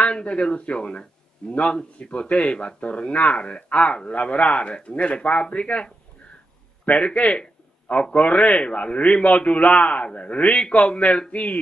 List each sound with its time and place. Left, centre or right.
0.0 s a man's voice: left
6.9 s speech: centre
7.2 s a man's voice: left